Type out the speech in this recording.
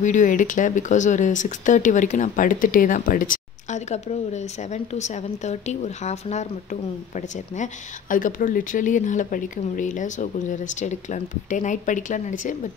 Video எடுக்கல, because ஒரு 6:30 வரைக்கும் நான் படுத்துகிட்டே தான் படித்தேன். அதுக்கப்புறம் ஒரு 7 to 7:30 ஒரு half an hour மட்டும் படிச்சிருந்தேன். அதுக்கப்புறம் லிட்ரலி என்னால் படிக்க முடியல. ஸோ கொஞ்சம் ரெஸ்ட் எடுக்கலான்னு போயிட்டேன். நைட் படிக்கலான்னு நினச்சேன், பட்.